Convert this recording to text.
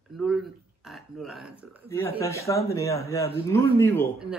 0, 0, 1. Ja, verstanden, ja, die Null Niveau.